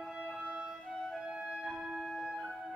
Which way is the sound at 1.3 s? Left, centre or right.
Centre.